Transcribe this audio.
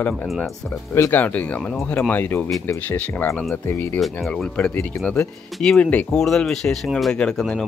എന്ന സ്ഥലത്ത് വിൽക്കാനായിട്ടിരിക്കുന്ന മനോഹരമായൊരു വീടിന്റെ വിശേഷങ്ങളാണ് ഇന്നത്തെ വീഡിയോ ഞങ്ങൾ ഉൾപ്പെടുത്തിയിരിക്കുന്നത്. ഈ വീടിന്റെ കൂടുതൽ വിശേഷങ്ങളിലേക്ക് കിടക്കുന്നതിന്.